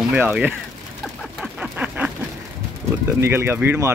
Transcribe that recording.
में आ गया, वो तो निकल गया, भीड़ मार।